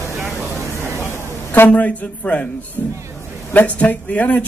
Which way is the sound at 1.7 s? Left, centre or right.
Left.